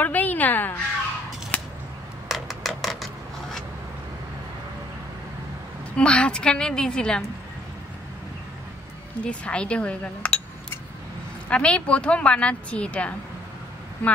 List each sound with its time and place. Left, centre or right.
0.0 s a sound: left
1.5 s scissors: centre
2.2 s a sound: centre
5.9 s a woman's voice: centre
9.2 s a woman's voice: centre
11.4 s a woman's voice: centre